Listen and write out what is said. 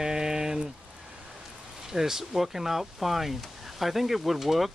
And it's working out fine. I think it would work.